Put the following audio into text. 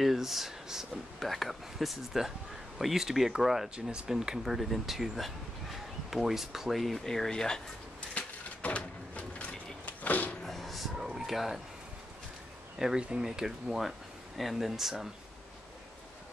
Is back up. This is the what used to be a garage and has been converted into the boys' play area. So we got everything they could want and then some.